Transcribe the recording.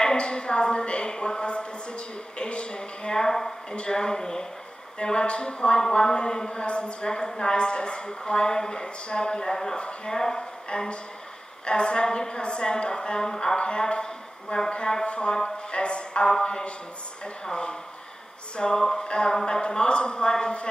In 2008, what was the situation in care in Germany? There were 2.1 million persons recognized as requiring a certain level of care, and 70% of them were cared for as outpatients at home. So, but the most important